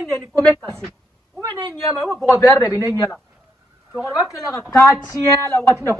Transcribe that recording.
Nɛni ko n bɛ kasi. U bɛ ne ɲɛ ma, u bɛ bɔgɔ vɛri de bɛ ne ɲɛ la. Cɛkɔrɔba tilala ka taa tiɲɛ la waati min na.